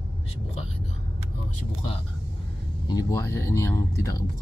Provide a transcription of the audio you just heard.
Kasi buka itu. Oh, kasi buka. Ini buah saja, ini yang tidak buka.